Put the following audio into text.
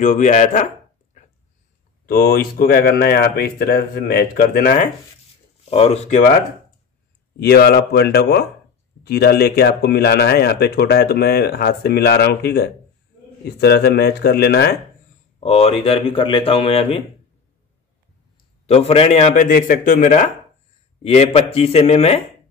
जो भी आया था। तो इसको क्या करना है, यहाँ पे इस तरह से मैच कर देना है। और उसके बाद ये वाला पॉइंट को चीरा लेके आपको मिलाना है। यहाँ पे छोटा है तो मैं हाथ से मिला रहा हूँ, ठीक है। इस तरह से मैच कर लेना है और इधर भी कर लेता हूँ मैं अभी। तो फ्रेंड यहाँ पे देख सकते हो मेरा ये 25 mm है।